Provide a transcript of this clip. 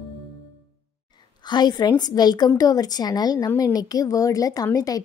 Hi friends, welcome to our channel. நம்ம இன்றைக்கி வேர்டில் தமிழ் டைப்.